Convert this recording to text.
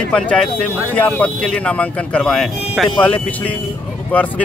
पंचायत से मुखिया पद के लिए नामांकन करवाए हैं। पहले पिछली वर्ष भी।